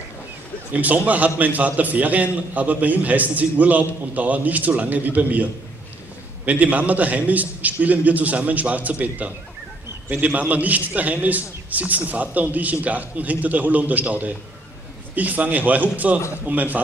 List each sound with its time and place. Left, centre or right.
0.7 s a man's voice: right